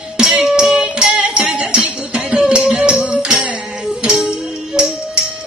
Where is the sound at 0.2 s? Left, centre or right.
Centre.